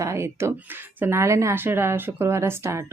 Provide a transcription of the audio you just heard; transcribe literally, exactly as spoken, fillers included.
ಇತ್ತು. ಸೊ ನಾಳೆನೇ ಆಷಾಢ ಶುಕ್ರವಾರ ಸ್ಟಾರ್ಟು.